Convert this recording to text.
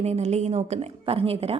എന്നല്ലേ ഈ നോക്കുന്നത്, പറഞ്ഞു തരാം.